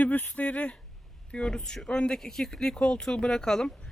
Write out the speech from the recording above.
Minibüsleri diyoruz. Şu öndeki ikili koltuğu bırakalım.